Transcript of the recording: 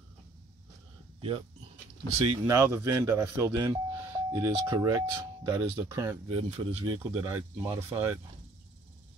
Yep. You see, now the VIN that I filled in, it is correct. That is the current VIN for this vehicle that I modified.